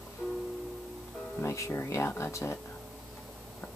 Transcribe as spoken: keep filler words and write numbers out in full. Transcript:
Make sure, yeah, that's it.